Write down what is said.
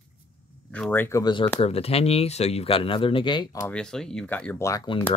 Draco Berserker of the Tenyi, so you've got another negate, obviously. You've got your Blackwing